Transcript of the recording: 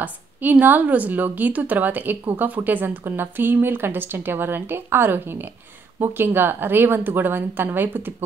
ఈ 4 రోజుల్లో గీతు తర్వాత ఎక్కువగా ఫుటేజ్ అందుకున్న ఫీమేల్ కంటెస్టెంట్ ఎవరంటే ఆరోహినే. ముఖ్యంగా రేవంత్ గొడవని తన వైపు.